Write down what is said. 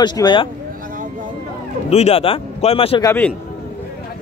বয়স কি ভাইয়া? দুই দাঁত। হ্যাঁ, কয় মাসের গাভিন?